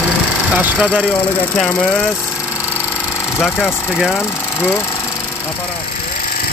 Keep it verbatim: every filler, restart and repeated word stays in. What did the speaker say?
Qashqadaryolik akamiz zakaz qilgan bu apparatni.